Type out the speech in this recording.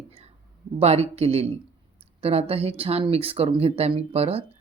बारीक केलेली. तर आता हे छान मिक्स करून घेत आहे मी परत.